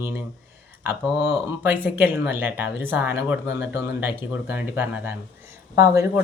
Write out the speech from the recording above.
അപ്പോൾ പൈസക്കല്ലൊന്നുമല്ല കേട്ടോ, അവർ സാധനം കൊടുത്ത് തന്നിട്ടൊന്ന് ഉണ്ടാക്കി കൊടുക്കാൻ വേണ്ടി പറഞ്ഞതാണ്. അപ്പോൾ അവർ.